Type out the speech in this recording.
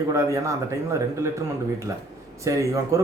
கூடாது. ஏன்னா அந்த டைமில் 2 லிட்டர் மண்டு வீட்டில். சரி, இவன்.